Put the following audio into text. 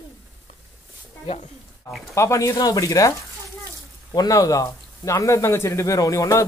பாப்பா, நீ எத்தனாவது படிக்கிற? ஒன்னாவதா? இந்த அண்ணன் தங்கச்சி ரெண்டு பேரும். நீ ஒன்னாவது.